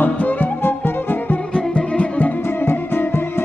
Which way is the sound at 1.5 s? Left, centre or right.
Left.